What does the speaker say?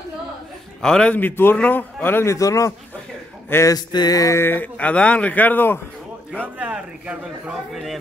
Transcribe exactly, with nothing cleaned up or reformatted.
Ahora es mi turno, ahora es mi turno. Este, Adán, Ricardo. ¿Qué onda, Ricardo el profe de